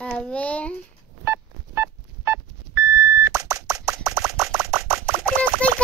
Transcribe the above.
A ver. Lo estoy.